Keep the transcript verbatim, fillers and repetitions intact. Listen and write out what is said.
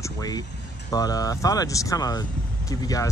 Weight. But uh, I thought I'd just kind of give you guys